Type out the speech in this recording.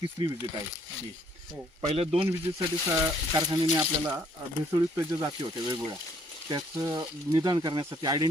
तिसरी विजिट आहे ही. हो. पहिल्या दोन विजिटसाठी कारखान्याने आपल्याला भेसळयुक्त ज्या जाती होत्या वेगवेगळ्या, त्याचं निदान करण्यासाठी.